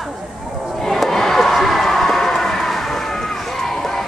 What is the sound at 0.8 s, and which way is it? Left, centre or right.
Crowd, centre.